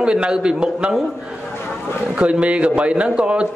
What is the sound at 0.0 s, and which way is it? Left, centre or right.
Speech, centre.